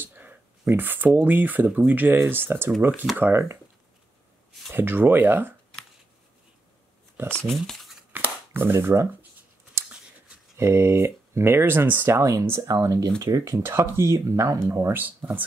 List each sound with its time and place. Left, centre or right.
0.0 s a sound: right
1.8 s speech: right
4.7 s speech: right
7.4 s speech: centre
8.1 s shuffling cards: right
10.6 s speech: right
12.2 s speech: right
13.6 s speech: right
14.9 s speech: right